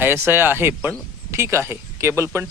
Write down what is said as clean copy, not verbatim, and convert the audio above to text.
ISI आहे, पण ठीक आहे. केबल पण.